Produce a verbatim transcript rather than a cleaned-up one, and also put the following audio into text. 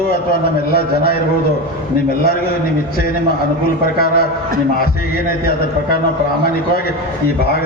ಅಥವಾ ನಮ್ಮೆಲ್ಲ ಜನ ಇರ್ಬೋದು, ನಿಮ್ಮೆಲ್ಲರಿಗೂ ನಿಮ್ಮ ಇಚ್ಛೆ, ನಿಮ್ಮ ಅನುಕೂಲ ಪ್ರಕಾರ, ನಿಮ್ಮ ಆಸೆ ಏನೈತಿ, ಅದ್ರ ಪ್ರಕಾರ ನಾವು ಪ್ರಾಮಾಣಿಕವಾಗಿ ಈ ಭಾಗ.